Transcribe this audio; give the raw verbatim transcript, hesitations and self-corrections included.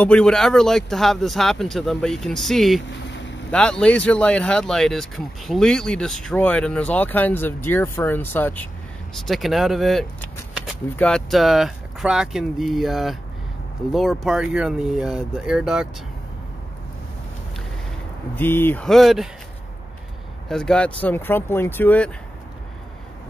Nobody would ever like to have this happen to them, but you can see that laser light headlight is completely destroyed, and there's all kinds of deer fur and such sticking out of it. We've got uh, a crack in the, uh, the lower part here on the, uh, the air duct. The hood has got some crumpling to it.